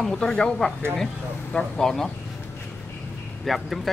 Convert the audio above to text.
Muter jauh Pak sini, terus sono. Tiap jam saya.